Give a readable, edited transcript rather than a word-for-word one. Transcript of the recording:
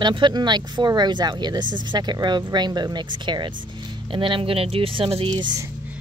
But I'm putting like 4 rows out here. This is the second row of rainbow mix carrots. And then I'm going to do some of these.